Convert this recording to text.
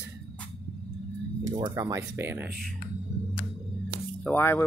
Need to work on my Spanish. So I